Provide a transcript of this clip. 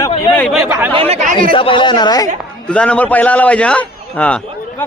हिचा पहिला येणार आहे. तुझा नंबर पहिला आला पाहिजे. हा हा.